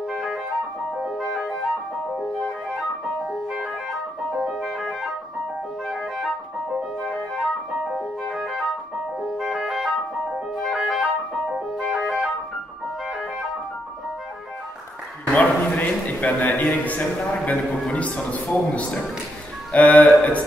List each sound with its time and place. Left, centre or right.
0.1 s music: centre
4.4 s music: centre
9.4 s music: centre
15.3 s a man's voice: centre